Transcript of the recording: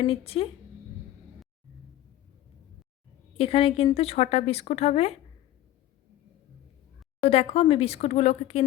নিচ্ছি। এখানে কিন্তু 6টা বিস্কুট হবে। তো দেখো আমি বিস্কুটগুলোকে কিন্তু